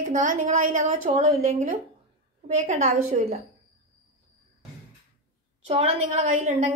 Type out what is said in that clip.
നിങ്ങളെ കയ്യിൽ അഥവാ ചോളം ഇല്ലെങ്കിലും ഉപയോഗിക്കേണ്ട ആവശ്യമില്ല. ചോളം നിങ്ങളെ കയ്യിലുണ്ടെങ്കിൽ.